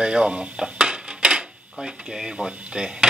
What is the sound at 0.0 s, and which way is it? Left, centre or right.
Dishes, centre.